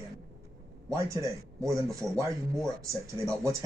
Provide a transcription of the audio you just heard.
Why today more than before? Why are you more upset today about what's